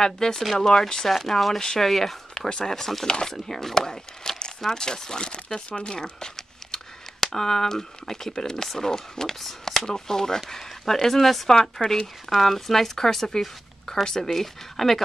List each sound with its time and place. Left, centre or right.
0.0 s speech: centre
1.0 s speech: centre
1.6 s speech: centre
1.9 s speech: centre
9.4 s speech: centre
9.8 s speech: centre